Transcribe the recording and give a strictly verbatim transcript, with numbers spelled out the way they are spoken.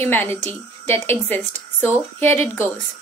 Humanity that exist. So here it goes.